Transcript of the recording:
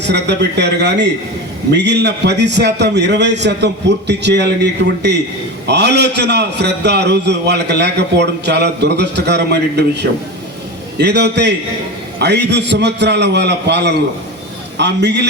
శ్రద్ధ పెట్టారు. కానీ మిగిలిన 10% 20% పూర్తి చేయాలనేటువంటి ఆలోచన, శ్రద్ధ ఆ రోజు వాళ్ళకి లేకపోవడం చాలా దురదృష్టకరమైనటువంటి విషయం. ఏదైతే 5 సంవత్సరాల వాళ్ళ పాలనలో ఆ మిగిలిన